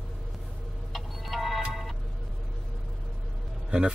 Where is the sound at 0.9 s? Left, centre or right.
Centre.